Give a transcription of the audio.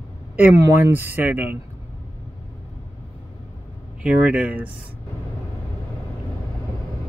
In one sitting. Here it is.